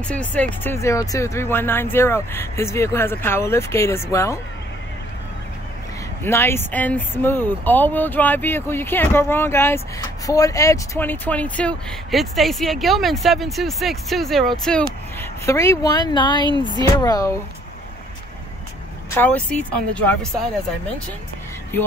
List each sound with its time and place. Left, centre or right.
0.1 s speech: centre
6.2 s speech: centre
19.1 s speech: centre